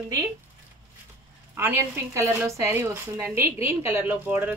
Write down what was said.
ఉంది. Onion pink కలర్లో శారీ వస్తుందండి. గ్రీన్ కలర్లో బోర్డర్.